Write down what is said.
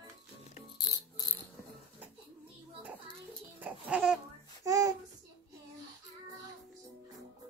And we will find him for sure. We'll sniff him out.